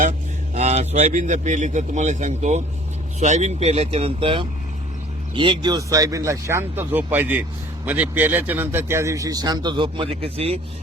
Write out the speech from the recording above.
Soybean जर पेरली तर तुम्हाला सांगतो, सोयाबीन पेरल्याच्या नंतर एक दिवस सोयाबीनला शांत झोप पाहिजे. म्हणजे पेरल्याच्या नंतर त्या दिवशी शांत झोप म्हणजे कशी?